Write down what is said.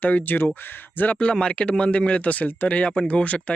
270 जर आपल्याला मार्केटमध्ये मिळत असेल तर हे आपण घेऊ शकता.